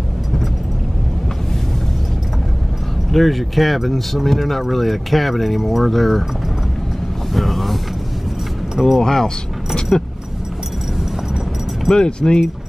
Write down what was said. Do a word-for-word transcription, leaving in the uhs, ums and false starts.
There's your cabins. I mean, they're not really a cabin anymore. They're, I don't know, a little house. But it's neat.